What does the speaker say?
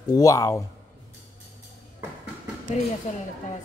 Wow. Pero ella solo le estaba.